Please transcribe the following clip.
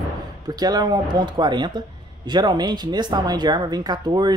Porque ela é uma .40. Geralmente, nesse tamanho de arma, vem 14,